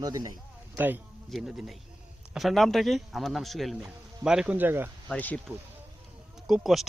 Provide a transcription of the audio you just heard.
নদী নেই। তাই? জি, নদী নেই। আপনার নামটা কি? আমার নাম সুহেল মিয়া। বাড়ি কোন জায়গা? বাড়ি শিবপুর। খুব কষ্ট।